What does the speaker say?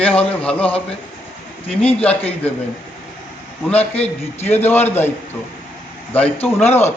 হলে ভালো হবে, তিনি যাকেই দেবেন উনাকে জিতিয়ে দেওয়ার দায়িত্ব উনারও আছে।